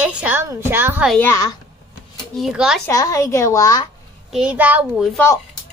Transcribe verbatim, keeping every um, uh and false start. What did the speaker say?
你想唔想去啊？如果想去嘅話，記得回覆。